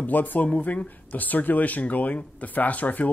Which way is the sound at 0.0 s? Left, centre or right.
Left.